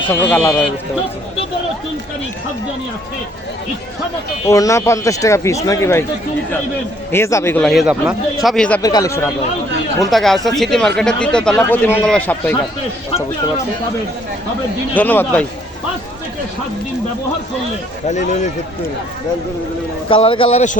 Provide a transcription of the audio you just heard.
অসংখ্য কালার হয়, বুঝতে পারছি। বড় চুলকানি খাদ্যানি আছে, ইচ্ছা মতো। ওড়না 50 টাকা পিস নাকি ভাই? চুলকাইবেন। হেজাব, এগুলো হেজাব না? সব হেজাবের কালেকশন আপনার। ভুলতা গাউসিয়া সিটি মার্কেটের দ্বিতীয় তলা, প্রতি মঙ্গলবার সাপ্তাহিক হাট। আচ্ছা, বুঝতে পারছি। পাবেন। তবে দিনে ধন্যবাদ ভাই। 5 থেকে 7 দিন ব্যবহার করলে কালারে কালারে।